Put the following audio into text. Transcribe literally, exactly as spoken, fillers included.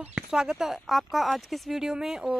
स्वागत है आपका आज की इस वीडियो में। और।